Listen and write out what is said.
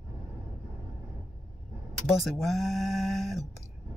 Bust it wide open.